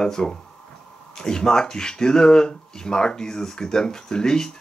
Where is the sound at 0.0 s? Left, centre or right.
Centre.